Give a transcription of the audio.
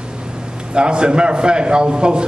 I said, matter of fact, I was supposed to